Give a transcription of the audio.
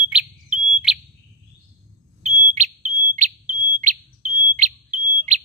(no speech)